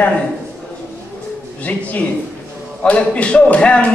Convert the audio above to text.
Гени в житті. А як пішов ген.